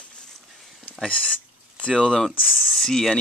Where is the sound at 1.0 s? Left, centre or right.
Left.